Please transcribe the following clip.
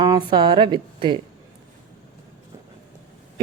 ஆசார வித்து.